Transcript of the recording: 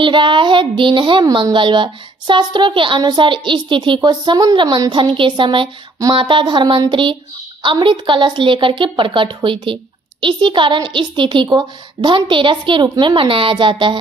रहा है। दिन है मंगलवार। शास्त्रों के अनुसार इस तिथि को समुद्र मंथन के समय माता धन्वंतरी अमृत कलश लेकर के प्रकट हुई थी। इसी कारण इस तिथि को धनतेरस के रूप में मनाया जाता है।